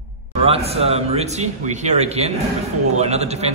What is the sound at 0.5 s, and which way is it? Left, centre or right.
A man's voice, centre.